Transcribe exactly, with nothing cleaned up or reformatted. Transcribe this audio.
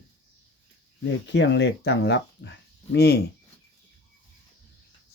เลขเคียงเลขตั้งหลัก มี